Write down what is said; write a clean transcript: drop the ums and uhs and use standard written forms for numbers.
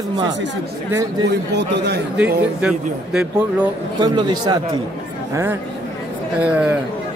De pueblo de Sati.